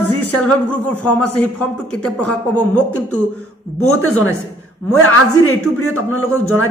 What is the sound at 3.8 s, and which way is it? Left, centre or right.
A man's voice, left.